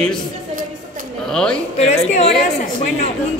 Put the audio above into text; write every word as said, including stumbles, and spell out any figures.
Ay, pero es que horas, bueno, un